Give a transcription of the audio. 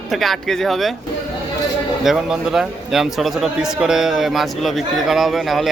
থেকে 8 কেজি হবে। দেখুন বন্ধুরা, এরকম ছোটো ছোটো পিস করে মাছগুলো বিক্রি করা হবে, নাহলে।